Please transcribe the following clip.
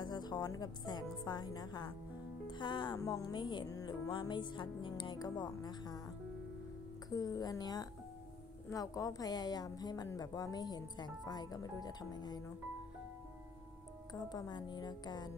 สะท้อนกับแสงไฟนะคะ ถ้ามองไม่เห็นหรือว่าไม่ชัดยังไงก็บอกนะคะ คืออันเนี้ย เราก็พยายามให้มันแบบว่าไม่เห็นแสงไฟก็ไม่รู้จะทำยังไงเนาะ ก็ประมาณนี้แล้วกัน